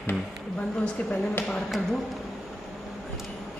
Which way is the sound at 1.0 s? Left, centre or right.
Left.